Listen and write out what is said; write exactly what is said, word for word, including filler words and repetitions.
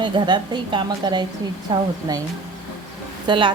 घरातही कामं करायची इच्छा होत नाही. चला.